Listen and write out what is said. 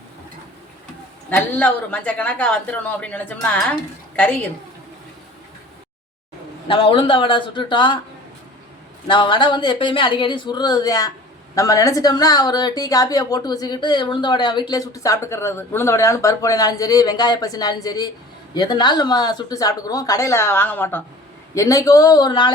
நல்லா ஒரு மஞ்சள் கணக்காக வந்துடணும் அப்படின்னு நினச்சோம்னா கறிகிரும். நம்ம உளுந்த வடை சுட்டுட்டோம். நம்ம வடை வந்து எப்பயுமே அடிக்கடி சுடுறது தான். நம்ம நினச்சிட்டோம்னா ஒரு டீ காப்பியை போட்டு வச்சுக்கிட்டு உளுந்த வடையை வீட்டிலே சுட்டு சாப்பிட்டுக்கிறது. உளுந்த வடையாலும் பருப்பு வடைனாலும் சரி, வெங்காய பச்சினாலும் சரி, எதுனாலும் நம்ம சுட்டு சாப்பிட்டுக்குருவோம். கடையில் வாங்க மாட்டோம். என்றைக்கோ ஒரு நாள்.